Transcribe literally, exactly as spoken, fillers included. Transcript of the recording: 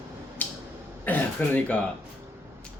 그러니까.